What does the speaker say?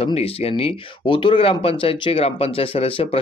सबनीस यांनी ओतूर ग्रामपंचायतचे ग्रामपंचायत सदस्य.